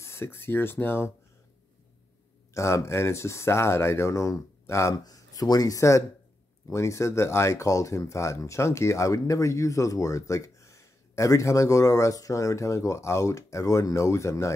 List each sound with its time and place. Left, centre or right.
0.0 s speech: left
2.5 s speech: left
4.9 s speech: left